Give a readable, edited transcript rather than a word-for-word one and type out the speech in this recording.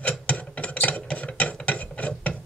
(no speech)